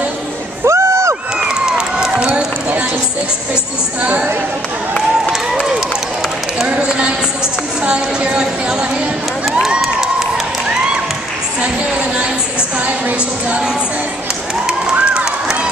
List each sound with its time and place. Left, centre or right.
0.7 s a sound: right
1.5 s run: centre
2.1 s run: right
4.0 s a sound: right
5.3 s run: centre
6.8 s music: right
7.8 s a sound: right
9.8 s crowd: centre
14.7 s run: centre